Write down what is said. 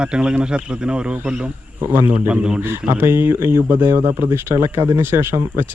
മാറ്റങ്ങൾ ഇങ്ങനെ ക്ഷേത്രത്തിന് ഓരോ കൊല്ലവും വന്നുകൊണ്ടിരിക്കുന്നു. അപ്പോൾ ഈ ഉപദേവതാ പ്രതിഷ്ഠകളൊക്കെ അതിനുശേഷം വെച്ച.